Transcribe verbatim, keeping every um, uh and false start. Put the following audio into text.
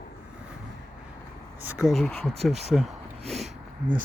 Скажуть, що це все не.